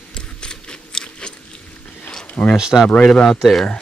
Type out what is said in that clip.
We're going to stop right about there.